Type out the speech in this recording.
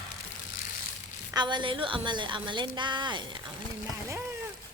เอามาเลยลูกเอามาเลยเอามาเล่นได้เนี่ยเอามาเล่นได้แล้ว